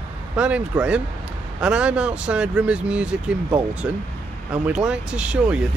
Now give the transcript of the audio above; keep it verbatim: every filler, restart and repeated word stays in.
My name's Graham and I'm outside Rimmers Music in Bolton, and we'd like to show you